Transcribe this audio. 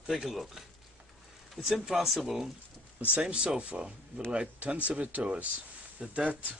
Take a look. It's impossible. The same sofer will write 10 Sefer Torahs, that